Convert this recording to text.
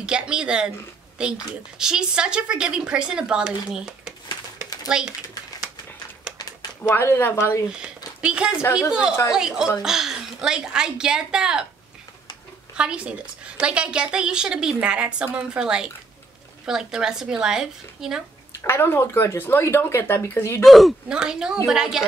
Get me, then thank you. She's such a forgiving person, it bothers me. Like, why did that bother you? Because people, like, oh, like, I get that. How do you say this? Like, I get that you shouldn't be mad at someone for like the rest of your life, you know? I don't hold grudges. No, you don't get that because you do. No, I know, but I get.